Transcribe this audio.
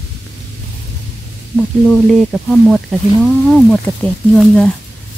มดโลเลกับพ่อมดค่ะพี่น้อง มดกะแตกยัวๆ